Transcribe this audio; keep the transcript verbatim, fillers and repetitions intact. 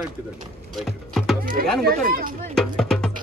ಯಾನು ಗೊತ್ತಾರೆ.